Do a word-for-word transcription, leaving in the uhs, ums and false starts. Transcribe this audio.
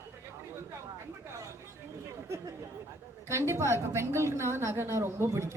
எப்படி வந்து அவங்க கன்வெர்ட் ஆவாங்க? கண்டிப்பா, இப்ப பெண்களுக்குனா நகைனா ரொம்ப பிடிக்கும்.